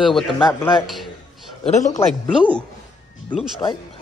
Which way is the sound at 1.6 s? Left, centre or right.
Left.